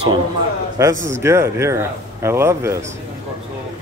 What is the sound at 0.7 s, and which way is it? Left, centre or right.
Speech, centre.